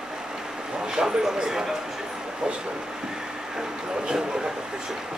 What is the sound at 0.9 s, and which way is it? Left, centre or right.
Speech, right.